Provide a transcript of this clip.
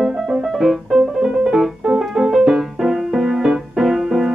(no speech)